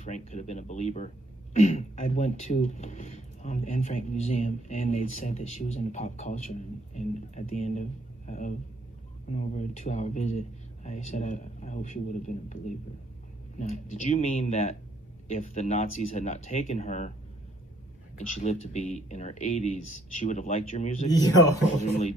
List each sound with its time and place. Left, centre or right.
0.0 s speech: left
18.1 s speech: left